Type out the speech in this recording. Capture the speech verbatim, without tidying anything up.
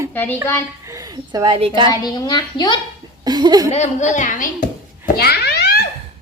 สวัสดีก่อน สบายดีกัน สวัสดีงามๆหยุด เริ่มคือหนาไหมยัง